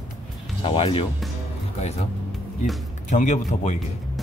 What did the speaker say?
자, 완료. 가까이서 이 경계부터 보이게.